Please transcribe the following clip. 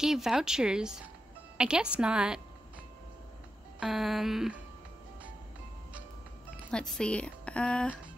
Gave vouchers. I guess not. Let's see.